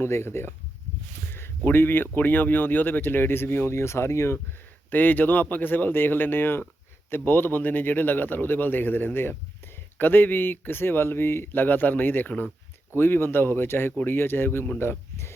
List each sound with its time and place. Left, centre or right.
0.0 s speech: left
1.3 s a sound: left
2.1 s speech: left
4.9 s speech: left